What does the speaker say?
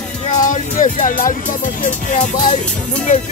Li deja la, li kòmanse travay, nou bezwen.